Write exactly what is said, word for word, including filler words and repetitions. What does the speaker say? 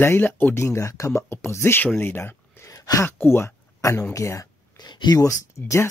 Raila Odinga kama opposition leader hakuwa anaongea. He was just.